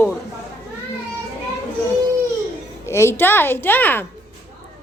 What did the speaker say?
এইটা এইটা।